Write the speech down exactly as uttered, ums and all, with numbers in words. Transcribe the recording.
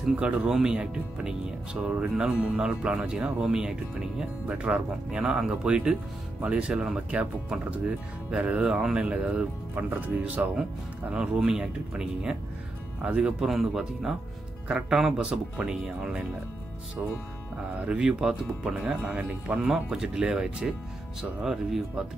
Sim card roaming activate பண்ணிக்கிங்க. So ரெண்டு நாள் மூணு நாள் பிளான் வச்சிங்கன்னா ரோமிங் ஆக்டிவேட் பண்ணிக்கிங்க, பெட்டராக இருக்கும். ஏன்னா அங்கே போயிட்டு மலேசியாவில் நம்ம கேப் புக் பண்ணுறதுக்கு, வேறு ஏதாவது ஆன்லைனில் ஏதாவது பண்ணுறதுக்கு யூஸ் ஆகும். அதனால் ரோமிங் ஆக்டிவேட் பண்ணிக்கிங்க. அதுக்கப்புறம் வந்து பார்த்திங்கன்னா கரெக்டான பஸ்ஸை புக் பண்ணிக்கிங்க ஆன்லைனில். ஸோ ரிவ்யூ பார்த்து புக் பண்ணுங்கள். நாங்கள் இன்றைக்கி பண்ணோம், கொஞ்சம் டிலே ஆயிடுச்சு. ஸோ அதனால் ரிவ்யூ பார்த்து.